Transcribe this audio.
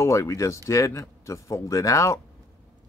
Like we just did to fold it out.